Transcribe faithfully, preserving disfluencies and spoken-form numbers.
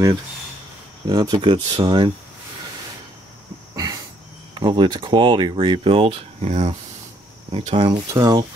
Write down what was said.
That's a good sign. Hopefully it's a quality rebuild. Yeah, only time will tell.